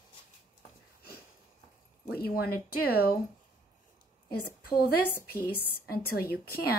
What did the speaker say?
What you want to do is pull this piece until you can't.